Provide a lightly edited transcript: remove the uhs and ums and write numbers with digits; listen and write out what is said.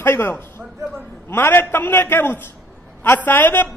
થઈ ગયો. મારે તમને કહેવું છે, આ સાહેબે.